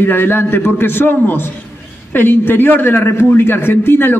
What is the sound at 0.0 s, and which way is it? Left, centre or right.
A man's voice, left.